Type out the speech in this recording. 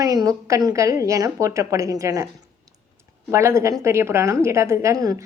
முக்கண்கள் என போற்றப்படுகின்றன. வலதுகண் பெரிய புராணம், இடதுகண்.